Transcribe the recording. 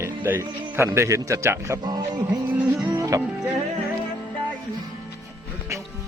ได้ท่านได้เห็นจะๆครับ ครับ